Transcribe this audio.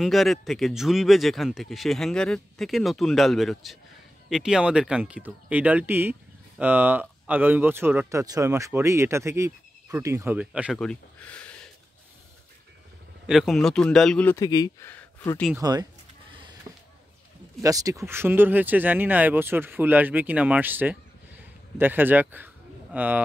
হ্যাঙ্গারের থেকে ঝুলবে যেখান থেকে, সেই হ্যাঙ্গারের থেকে নতুন ডাল বেরোচ্ছে। এটি আমাদের কাঙ্ক্ষিত। এই ডালটি আগামী বছর অর্থাৎ 6 মাস পরেই এটা থেকেই ফ্রুটিং হবে আশা করি। এরকম নতুন ডালগুলো থেকেই ফ্রুটিং হয়। গাছটি খুব সুন্দর হয়েছে, জানি না এবছর ফুল আসবে কিনা মার্চে, দেখা যাক।